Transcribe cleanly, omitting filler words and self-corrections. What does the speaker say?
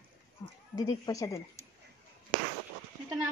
हाँ, दीदी के पैसा दे दे। इतना।